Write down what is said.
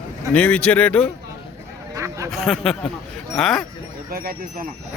నీవు ఇచ్చే రేటు? ఆ? 70కి అయితే ఇస్తాను.